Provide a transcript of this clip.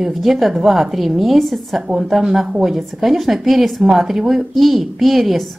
Где-то 2-3 месяца он там находится. Конечно, пересматриваю и пересматриваю.